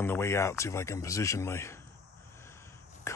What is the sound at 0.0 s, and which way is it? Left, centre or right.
Speech, centre.